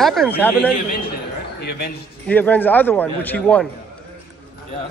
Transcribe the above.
Happens. He avenged it, right? He avenged. He avenged the other one, which he won. Yeah.